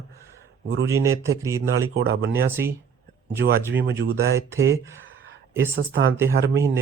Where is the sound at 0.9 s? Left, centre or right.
Centre.